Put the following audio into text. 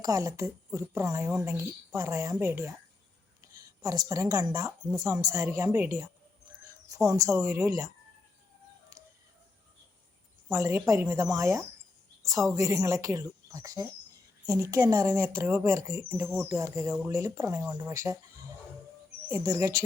കാലത്ത് ഒരു പ്രണയം ഉണ്ടെങ്കിൽ പറയാൻ പേടിയാണ്. പരസ്പരം കണ്ടാൽ ഒന്ന് സംസാരിക്കാൻ പേടിയാണ്. ഫോൺ സൗകര്യമില്ല. വളരെ പരിമിതമായ സൗകര്യങ്ങളൊക്കെ ഉള്ളൂ. പക്ഷേ എനിക്ക് തന്നെ അറിയുന്ന എത്രയോ പേർക്ക്, എന്റെ കൂട്ടുകാർക്കൊക്കെ ഉള്ളിൽ പ്രണയമുണ്ട്. പക്ഷേ എതിർകക്ഷി.